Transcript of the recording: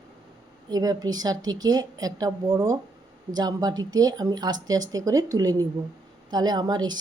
এবার প্রেসার থেকে একটা বড় জামবাটিতে আমি আস্তে আস্তে করে তুলে নিব। তাহলে আমার।